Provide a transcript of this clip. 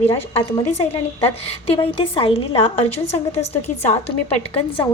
विराज आतमध्ये जायला निघतात तेव्हा इथे सायलीला अर्जुन सांगत असतो की जा तुम्ही पटकन जाऊन.